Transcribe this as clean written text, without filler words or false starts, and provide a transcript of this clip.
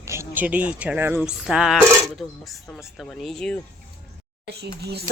ખીચડી, ચણાનું શાક, બધું મસ્ત મસ્ત બની ગયું.